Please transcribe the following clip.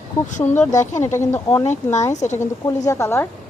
খুব সুন্দর দেখেন, এটা কিন্তু অনেক নাইস। এটা কিন্তু কলিজা কালার।